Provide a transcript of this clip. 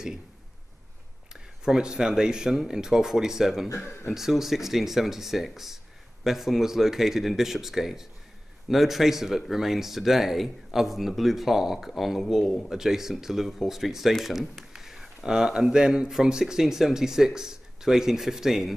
From its foundation in 1247 until 1676, Bethlem was located in Bishopsgate. No trace of it remains today, other than the blue plaque on the wall adjacent to Liverpool Street Station. And then from 1676 to 1815,